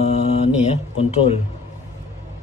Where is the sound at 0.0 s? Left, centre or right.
Left.